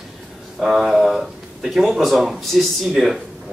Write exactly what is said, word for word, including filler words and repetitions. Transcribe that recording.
Таким образом, все стили